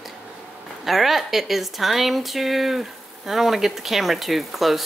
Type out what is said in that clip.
All right, it is time to, I don't want to get the camera too close.